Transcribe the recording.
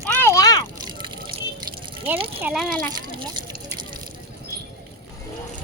ಏನು ತಲೆ ಮೇಲೆ ಹಾಕ್ತಿದ್ಯಾ?